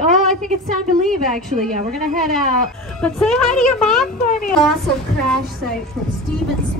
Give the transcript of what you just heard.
Oh, I think it's time to leave, actually. Yeah, we're going to head out. But say hi to your mom for me. Colossal crash site from Steven.